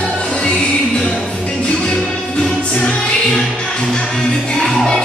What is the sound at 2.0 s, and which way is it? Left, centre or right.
Music, centre.